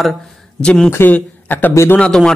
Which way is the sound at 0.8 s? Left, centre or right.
Left.